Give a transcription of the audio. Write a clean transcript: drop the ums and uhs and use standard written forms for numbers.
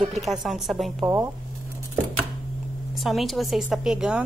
Aplicação de sabão em pó. Somente você está pegando.